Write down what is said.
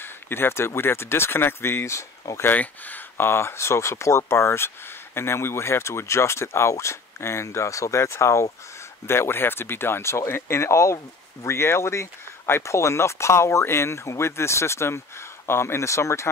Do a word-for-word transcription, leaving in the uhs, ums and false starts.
You'd have to, we'd have to disconnect these, okay? Uh, so support bars, and then we would have to adjust it out. And uh, so that's how that would have to be done. So in, in all reality, I pull enough power in with this system um, in the summertime.